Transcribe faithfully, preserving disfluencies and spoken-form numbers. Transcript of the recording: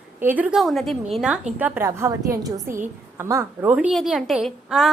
ఎదురుగా ఉన్నది మీనా ఇంకా ప్రభావతి అని చూసి, అమ్మా రోహిణి ఏది అంటే, ఆ.